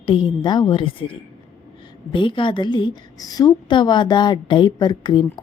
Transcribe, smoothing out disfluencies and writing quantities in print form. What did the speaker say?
ಬಟ್ಟೆಯಿಂದ ಒರೆಸಿರಿ. ಬೇಕಾದಲ್ಲಿ ಸೂಕ್ತವಾದ ಡೈಪರ್ ಕ್ರೀಮ್.